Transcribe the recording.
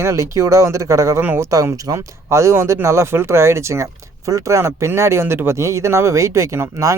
லிக்யூடாக வந்துட்டு கடை கடன்னு ஊற்ற ஆரம்பிச்சிடும். அதுவும் வந்துட்டு நல்லா ஃபில்டர் ஆகிடுச்சுங்க. ஃபில்டர் ஆன பின்னாடி வந்துட்டு பார்த்தீங்கன்னா இதை நம்ம வெயிட் வைக்கணும். நாங்கள்.